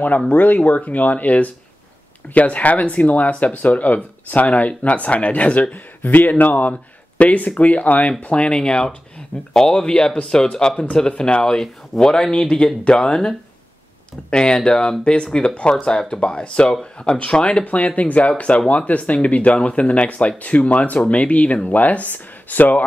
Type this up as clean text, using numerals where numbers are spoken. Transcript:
What I'm really working on is, if you guys haven't seen the last episode of Sinai, not Sinai Desert, Vietnam, basically I'm planning out all of the episodes up until the finale, what I need to get done, and basically the parts I have to buy. So I'm trying to plan things out because I want this thing to be done within the next like 2 months or maybe even less. So